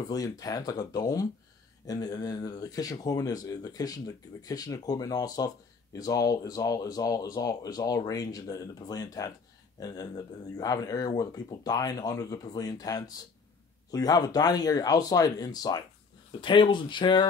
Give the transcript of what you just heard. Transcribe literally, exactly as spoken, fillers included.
Pavilion tent, like a dome, and, and then the kitchen equipment is the kitchen the, the kitchen equipment and all stuff is all is all is all is all is all arranged in the in the pavilion tent, and and, the, and you have an area where the people dine under the pavilion tents. So you have a dining area outside and inside. The tables and chairs.